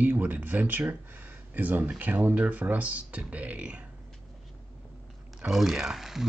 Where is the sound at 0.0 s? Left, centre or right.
Right.